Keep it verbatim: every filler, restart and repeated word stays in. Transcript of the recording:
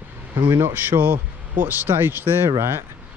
And we're not sure what stage they're at.